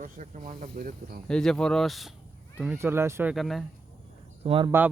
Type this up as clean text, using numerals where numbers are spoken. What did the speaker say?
এই যে পরশ, তুমি চলে আসো এখানে। তোমার বাবা।